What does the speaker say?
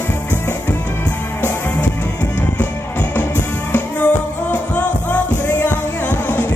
น้องโอ๊กโอ๊กโอ๊กระยองยาง